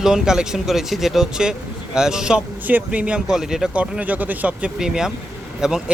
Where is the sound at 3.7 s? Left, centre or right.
Right.